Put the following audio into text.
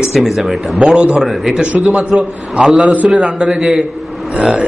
Extremism, এটা বড় ধরনের। এটা শুধুমাত্র আল্লাহ রসুলের আন্ডারে যে